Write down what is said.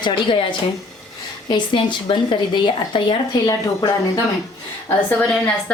ચડી ગયા છે. ગેસની આંચ બંધ કરી દઈએ. આ તૈયાર થયેલા ઢોકળાને તમે સવારે નાસ્તા.